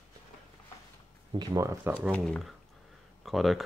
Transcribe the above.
I think you might have that wrong. Kaido.